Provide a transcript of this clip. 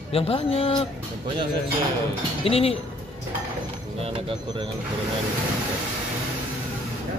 Yang banyak. Banyak saja. Ini. Ini aneka gorengan-gorengan.